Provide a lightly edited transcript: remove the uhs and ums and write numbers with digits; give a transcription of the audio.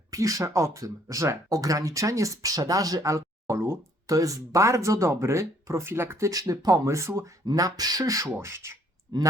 Pisze o tym, że ograniczenie sprzedaży alkoholu to jest bardzo dobry profilaktyczny pomysł na przyszłość. Na